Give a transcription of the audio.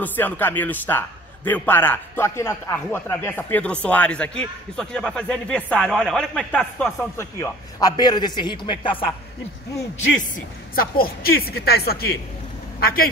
Luciano Camelo está. Veio parar. Tô aqui na rua Travessa Pedro Soares aqui. Isso aqui já vai fazer aniversário. Olha, olha como é que tá a situação disso aqui, ó. A beira desse rio, como é que tá essa imundice, essa porquice que tá isso aqui. A quem